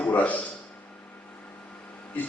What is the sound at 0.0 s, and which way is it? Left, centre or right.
Speech, left.